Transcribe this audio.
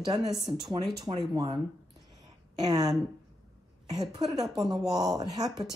Done this in 2021 and had put it up on the wall. It had